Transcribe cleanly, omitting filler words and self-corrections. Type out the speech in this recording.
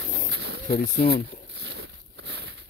Pretty soon.